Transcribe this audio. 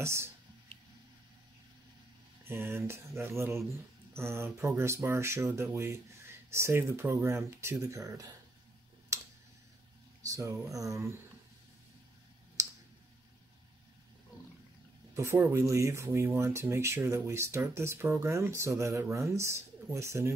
S, and that little progress bar showed that we saved the program to the card. So before we leave, we want to make sure that we start this program so that it runs with the new